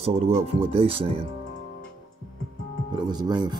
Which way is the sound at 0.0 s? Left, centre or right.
Right.